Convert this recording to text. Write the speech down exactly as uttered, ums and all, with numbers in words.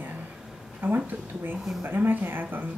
Yeah, I wanted to wear him, but never mind, can I got.